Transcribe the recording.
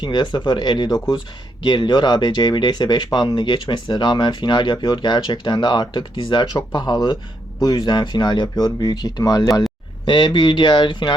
0.59 geriliyor. ABC1'de ise 5 bandını geçmesine rağmen final yapıyor. Gerçekten de artık diziler çok pahalı. Bu yüzden final yapıyor büyük ihtimalle. Ve bir diğer final.